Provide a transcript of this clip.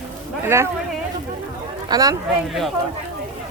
เห็นไหม อันนั้น เลือก